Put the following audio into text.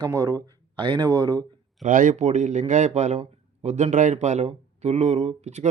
Sakkamuru, Ainavolu, Rayapudi, Lingayapalem, Uddandarayunipalem, Tulluru,